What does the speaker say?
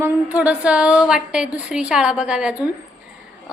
मग थोडंसं वाटतंय दुसरी शाळा बघावी अजून.